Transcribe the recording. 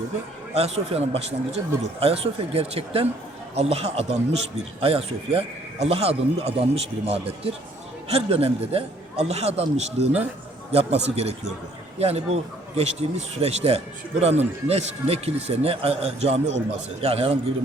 Ayasofya'nın başlangıcı budur. Ayasofya gerçekten Allah'a adanmış bir Ayasofya, Allah'a adanmış bir mabettir. Her dönemde de Allah'a adanmışlığını yapması gerekiyordu. Yani bu geçtiğimiz süreçte buranın ne kilise ne cami olması, yani herhangi bir